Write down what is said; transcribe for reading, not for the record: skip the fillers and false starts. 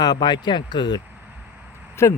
ใบแจ้งเกิด ซึ่ง